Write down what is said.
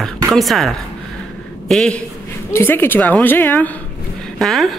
Comme ça, là. Et tu sais que tu vas ranger, hein? Hein?